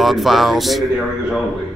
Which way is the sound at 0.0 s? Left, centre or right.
Centre.